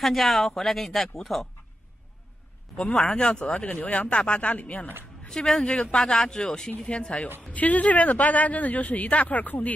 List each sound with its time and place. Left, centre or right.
0.0 s speech: centre
3.0 s a man's voice: centre; by 4.9 s left
5.3 s speech: centre
5.7 s a man's voice: left
5.9 s a man's voice: centre; by 9.7 s left